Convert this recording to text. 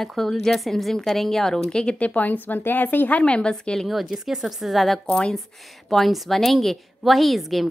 खुल जा SIM SIM करेंगे और उनके कितने पॉइंट्स बनते हैं। ऐसे ही हर मेंबर्स खेलेंगे और जिसके सबसे ज़्यादा कॉइन्स पॉइंट्स बनेंगे वही इस गेम।